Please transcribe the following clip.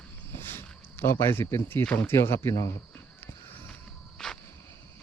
ต่อไปสิเป็นที่ท่องเที่ยวครับพี่น้องครับ